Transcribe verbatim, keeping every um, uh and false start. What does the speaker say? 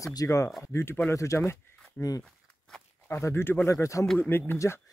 지가 뷰티 파일러 도자메 니 아다 뷰티 파일러 가 삼부 맥 binja.